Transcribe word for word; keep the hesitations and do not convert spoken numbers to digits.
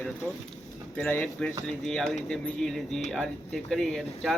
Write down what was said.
હતો. પહેલાં એક ભેંસ લીધી, આવી રીતે બીજી લીધી, આ રીતે કરી અને ચાર.